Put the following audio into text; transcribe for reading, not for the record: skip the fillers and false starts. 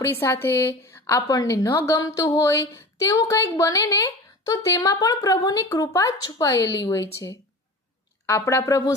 આપણી સાથે આપણને ન ગમતું હોય તેવું કંઈક બને ને, તો તેમાં પણ પ્રભુની કૃપા જ છુપાયેલી હોય છે. આપણા પ્રભુ.